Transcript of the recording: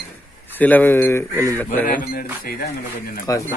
செலவு வெளியில் வேற எடுத்து செய்தால் எங்களுக்கு கொஞ்சம் காசு.